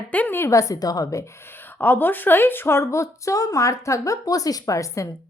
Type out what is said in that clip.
নির্বাচিত হবে। অবশ্যই সর্বোচ্চ মার্ক থাকবে 25%।